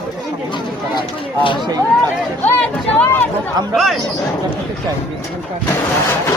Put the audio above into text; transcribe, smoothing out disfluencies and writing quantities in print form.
তারা সেই কাজ শেষ করেছে। এবং আমরা দেখাতে চাই যে এখানকার।